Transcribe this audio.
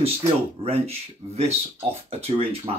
Can still wrench this off a 2-inch mat.